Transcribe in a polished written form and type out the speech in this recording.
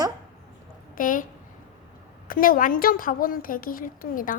네. 근데 완전 바보는 되기 싫습니다.